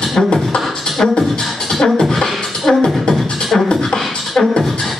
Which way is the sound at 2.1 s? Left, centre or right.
Centre.